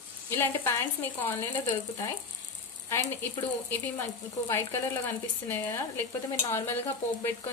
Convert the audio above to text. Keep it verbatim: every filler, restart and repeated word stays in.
ఇలాంటి ప్యాంట్స్ మీకు ఆన్లైన్లో దొరుకుతాయి. అండ్ ఇప్పుడు ఇవి మీకు వైట్ కలర్లో కనిపిస్తున్నాయి కదా, లేకపోతే మీరు నార్మల్గా పోపు పెట్టుకొని.